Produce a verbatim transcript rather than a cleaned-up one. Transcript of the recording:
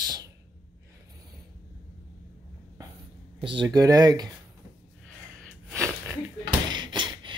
This is a good egg.